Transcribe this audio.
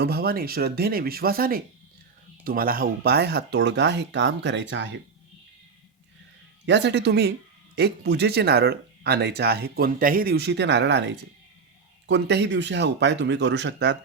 मनोभावाने, श्रद्धेने, विश्वासाने तुम्हाला हा उपाय, हा तोडगा, हे काम करायचं आहे. यासाठी तुम्ही एक पूजेचे नारळ आणायचं आहे. कोणत्याही दिवशी ते नारळ आणायचे. कोणत्याही दिवशी हा उपाय तुम्ही करू शकतात.